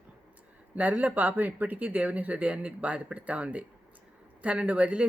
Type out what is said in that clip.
నరుల పాపం ఇప్పటికీ దేవుని హృదయాన్ని బాధపెడతా ఉంది. తనను వదిలే.